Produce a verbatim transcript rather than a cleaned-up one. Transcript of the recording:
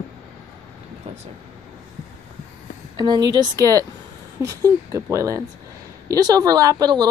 Come closer. And then you just get, good boy Lance, you just overlap it a little.